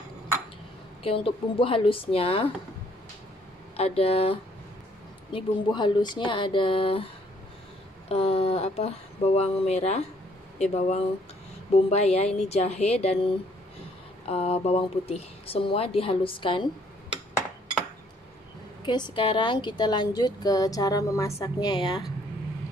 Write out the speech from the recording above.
Oke, untuk bumbu halusnya ada, ini bumbu halusnya ada bawang merah, bawang bombay ya, ini jahe dan bawang putih. Semua dihaluskan. Oke, sekarang kita lanjut ke cara memasaknya ya.